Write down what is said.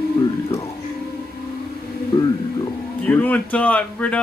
There you go. There you go. You don't talk, brother.